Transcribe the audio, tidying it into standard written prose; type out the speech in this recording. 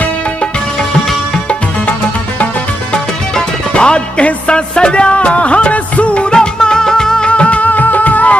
آ ڪنهن سان سڙيا هاڻي سور مان.